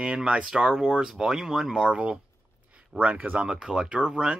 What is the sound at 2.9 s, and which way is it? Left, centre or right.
Speech, right.